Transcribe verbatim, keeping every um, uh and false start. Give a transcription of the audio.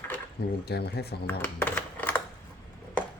มีกุญแจมาให้สองดอกนะครับ